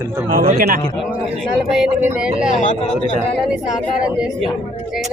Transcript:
48 ఏళ్ల కలని సాకారం చేస్తూ జగన్.